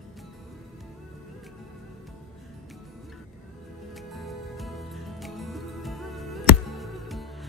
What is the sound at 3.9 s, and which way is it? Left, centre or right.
Music, centre.